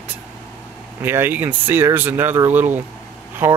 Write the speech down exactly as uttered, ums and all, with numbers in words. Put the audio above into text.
Yeah, you can see there's another little hard.